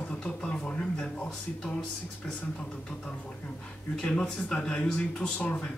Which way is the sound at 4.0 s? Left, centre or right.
Centre.